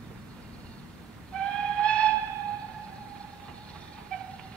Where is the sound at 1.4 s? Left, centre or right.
Left.